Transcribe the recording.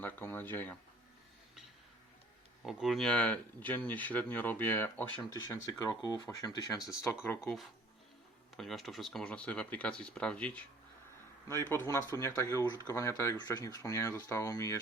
Taką nadzieję. Ogólnie dziennie średnio robię 8000 kroków, 8100 kroków, ponieważ to wszystko można sobie w aplikacji sprawdzić. No i po 12 dniach takiego użytkowania, tak jak już wcześniej wspomniałem, zostało mi